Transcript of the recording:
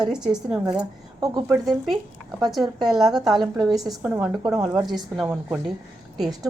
Curries చేస్తున్నాం కదా, ఒక గుప్పెడు తెంపి పచ్చిమిరపకాయలాగా తాలింపులో వేసేసుకొని వండుకోవడం అలవాటు చేసుకున్నాం అనుకోండి, టేస్ట్.